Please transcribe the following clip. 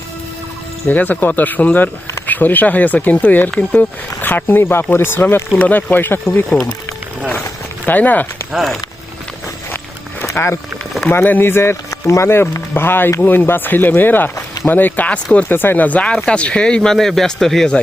ঠিক আছে, কত সুন্দর সরিষা হয়েছে, কিন্তু এর কিন্তু খাটনি বা পরিশ্রমের তুলনায় পয়সা খুবই কম, তাই না? হ্যাঁ। আর মানে নিজের মানে ভাই বোন বা ছেলে মেয়েরা মানে কাজ করতে চায় না, যার কাজ সেই মানে ব্যস্ত হয়ে যায়।